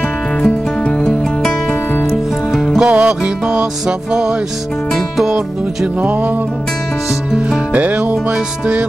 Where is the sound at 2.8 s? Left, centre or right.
Right.